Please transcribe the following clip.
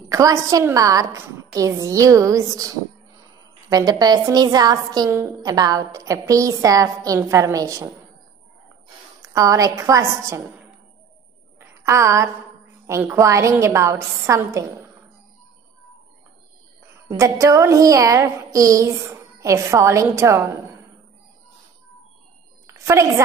Question mark is used when the person is asking about a piece of information or a question or inquiring about something. The tone here is a falling tone. For example,